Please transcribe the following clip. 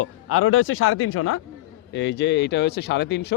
আর ওটা হচ্ছে 350 না? এই যে এটা হচ্ছে 350।